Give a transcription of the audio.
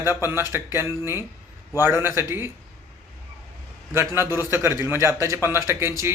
50% वाढवण्यासाठी घटना दुरुस्त करतील. म्हणजे आत्ताची 50%ची.